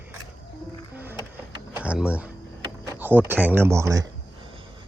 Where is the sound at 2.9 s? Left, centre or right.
Centre.